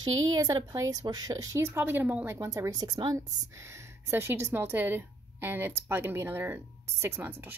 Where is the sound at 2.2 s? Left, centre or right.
Right.